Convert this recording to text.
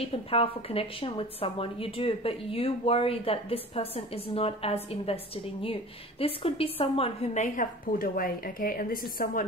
And powerful connection with someone, you do, but you worry that this person is not as invested in you. This could be someone who may have pulled away, okay? And this is someone